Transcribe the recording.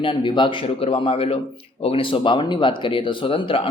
વિભાગ શરૂ કરવામાં આવેલો. 1952ની વાત કરીએ તો સ્વતંત્ર.